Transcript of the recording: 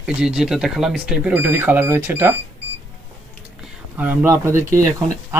এই যে যেটা দেখালাম স্টাইপের, ওটারই কালার রয়েছে এটা। আর আমরা আপনাদেরকে এখন